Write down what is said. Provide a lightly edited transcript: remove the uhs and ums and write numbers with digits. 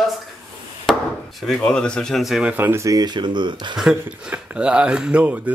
Should we call the reception and say my friend is saying you shouldn't do that? No.